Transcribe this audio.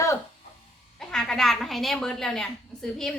อ ไปหากระดาษมาให้แน่เบิดแล้วเนี่ย หนังสือพิมพ์